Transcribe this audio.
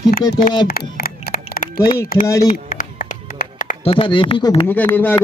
Cricket क्लबकै खेलाडी तथा रेफ्रीको भूमिका निर्वाह।